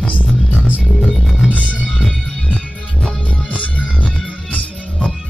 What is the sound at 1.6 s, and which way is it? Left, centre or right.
Music, left.